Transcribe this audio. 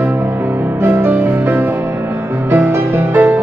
(no speech)